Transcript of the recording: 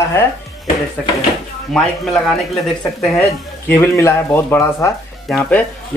है, ये देख सकते हैं। माइक में लगाने के लिए देख सकते हैं केबल मिला है बहुत बड़ा सा यहाँ पे।